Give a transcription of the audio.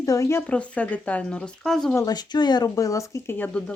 Я про все детально розказувала, що я робила, скільки я додавала.